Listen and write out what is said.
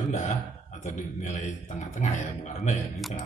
Rendah atau di nilai tengah-tengah ya, bukan rendah ya, ini tengah.